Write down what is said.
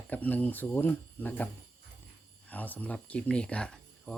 กับ 10 นะครับ เอาสำหรับคลิปนี้ก็ขอ